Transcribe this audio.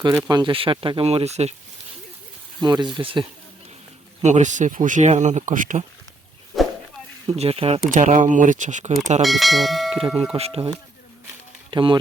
করে 50-60 টাকা মরিচ বেচে। মরিচে পুষিয়ে আনা অনেক কষ্ট, যেটা যারা মরিচ চাষ করে তারা বুঝতে পারে কীরকম কষ্ট হয়। এটা।